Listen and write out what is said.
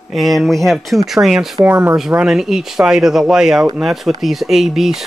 And we have two transformers running each side of the layout, and that's what these AB